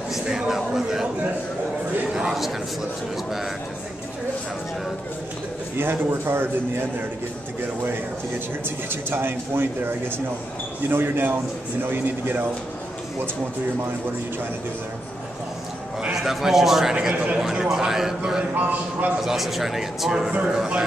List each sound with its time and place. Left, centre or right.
0.1 s a sound: centre
0.6 s a man's voice: centre
2.3 s a man's voice: centre
5.8 s speech: right
8.6 s a man's voice: right
16.2 s a man's voice: centre
16.9 s a man's voice: right
17.4 s a man's voice: centre
18.5 s a man's voice: right
19.2 s a man's voice: centre
20.2 s a man's voice: right